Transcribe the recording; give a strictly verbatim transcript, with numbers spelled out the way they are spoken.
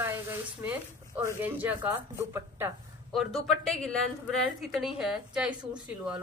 आएगा इसमें ऑर्गेंजा का दुपट्टा, और दुपट्टे की लेंथ ब्रेड्थ इतनी है, चाहे सूट सिलवा लो।